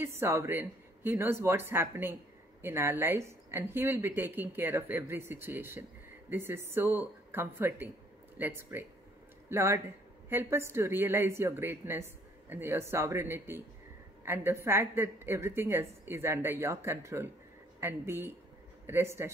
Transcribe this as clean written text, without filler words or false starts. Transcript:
Is sovereign. He knows what's happening in our lives and He will be taking care of every situation. This is so comforting. Let's pray. Lord, help us to realize your greatness and your sovereignty and the fact that everything is under your control, and be rest assured.